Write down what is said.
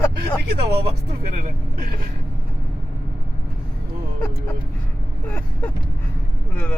İki defa bastım frene. Oy, oy. Bu ne lan?